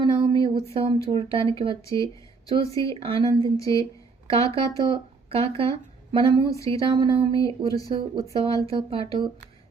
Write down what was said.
నవమి ఉత్సవం చూడటానికి వచ్చి చూసి ఆనందించి కాకాతో, కాకా, మనము శ్రీరామనవమి ఉరుసు ఉత్సవాలతో పాటు